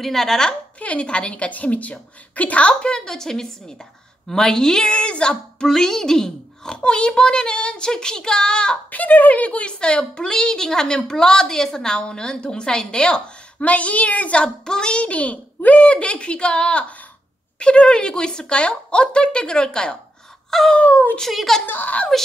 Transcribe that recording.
우리나라랑 표현이 다르니까 재밌죠. 그 다음 표현도 재밌습니다. My ears are bleeding. 이번에는 제 귀가 피를 흘리고 있어요. Bleeding 하면 blood에서 나오는 동사인데요. My ears are bleeding. 왜 내 귀가 피를 흘리고 있을까요? 어떨 때 그럴까요? 아우, 주위가 너무